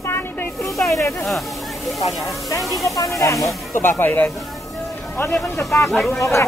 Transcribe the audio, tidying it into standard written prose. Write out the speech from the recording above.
पानी त यत्रो त आइरहेछ। पानी आयो। ट्याङ्कीको पानी कस्तो बाफ आइरहेछ। अझै पनि छ काठहरू।